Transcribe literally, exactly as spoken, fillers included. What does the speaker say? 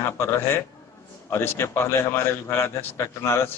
यहाँ पर रहे और इसके पहले हमारे विभागाध्यक्ष डॉक्टर नारद।